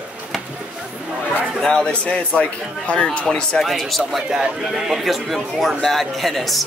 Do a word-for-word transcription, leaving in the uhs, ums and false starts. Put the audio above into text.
Now they say it's like a hundred twenty seconds or something like that, but because we've been pouring mad Guinness,